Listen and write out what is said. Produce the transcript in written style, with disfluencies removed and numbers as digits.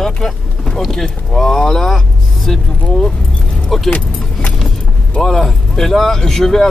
Hop, ok, voilà, c'est tout bon. Ok, voilà. Et là, je vais à